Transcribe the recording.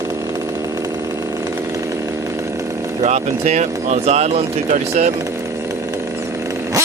Dropping temp on its idling, 237.